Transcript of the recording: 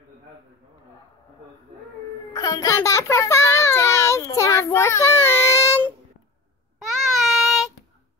Come back for 5 to have more fun. Bye.